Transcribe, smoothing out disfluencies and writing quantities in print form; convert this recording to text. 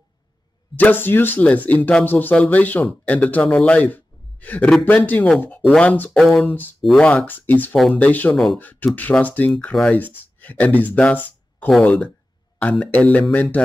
Just useless in terms of salvation and eternal life. Repenting of one's own works is foundational to trusting Christ and is thus called an elementary.